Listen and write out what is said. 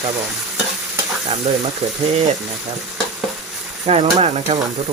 ครับผม ตามด้วยมะเขือเทศนะครับ ง่ายมากๆนะครับผมทุก